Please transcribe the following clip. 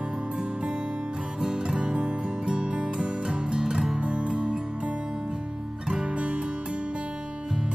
(no speech)